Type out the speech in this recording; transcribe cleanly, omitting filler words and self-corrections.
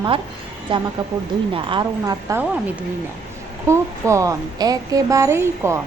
আমার জামা কাপড় ধুই না, আর ওনারটাও আমি ধুই না, খুব কম, একেবারেই কম।